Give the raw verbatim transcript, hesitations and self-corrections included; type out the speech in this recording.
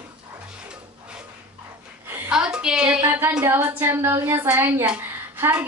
Oke. Cetakan dawet cendolnya sayang ya. Harga